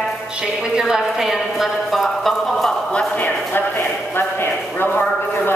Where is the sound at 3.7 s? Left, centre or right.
Left.